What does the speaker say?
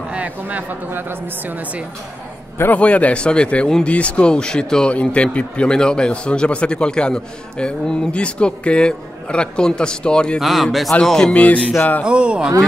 Con me ha fatto quella trasmissione, sì. Però voi adesso avete un disco uscito in tempi più o meno, beh, sono già passati qualche anno, un disco che racconta storie di Best alchimista. Oh, anche.